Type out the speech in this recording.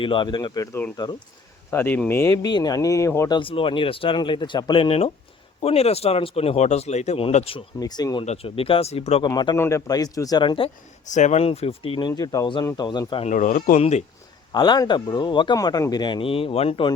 ఆ విధంగా పెడుతూ ఉంటారు. సో అది మేబీ అన్ని హోటల్స్లో, అన్ని రెస్టారెంట్లు అయితే చెప్పలేను నేను. కొన్ని రెస్టారెంట్స్, కొన్ని హోటల్స్లో అయితే ఉండొచ్చు, మిక్సింగ్ ఉండొచ్చు. Because ఇప్పుడు ఒక మటన్ ఉండే ప్రైస్ చూసారంటే 750 నుంచి 1000, 1500 వరకు ఉంది. అలాంటప్పుడు ఒక మటన్ బిర్యానీ 120.